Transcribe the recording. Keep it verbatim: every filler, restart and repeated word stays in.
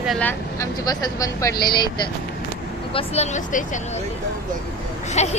झाला, आमची बसच बंद पडलेली आहे इथं. बसलो ना स्टेशनवर.